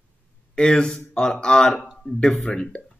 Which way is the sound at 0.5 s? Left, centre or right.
Centre.